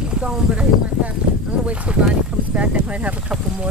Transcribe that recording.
Keep going, but I might have, I'm gonna wait till Ronnie comes back. I might have a couple more.